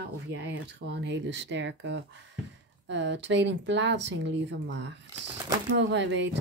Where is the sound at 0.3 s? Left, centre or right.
Right.